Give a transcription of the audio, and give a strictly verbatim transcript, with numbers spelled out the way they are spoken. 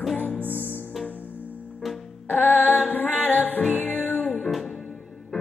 Regrets. I've had a few.